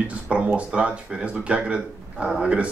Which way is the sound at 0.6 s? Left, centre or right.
Centre.